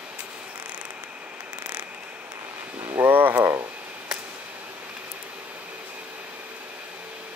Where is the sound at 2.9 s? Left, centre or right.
Right.